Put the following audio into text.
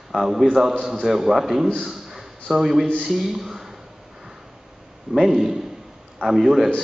without their wrappings. So you will see many amulets.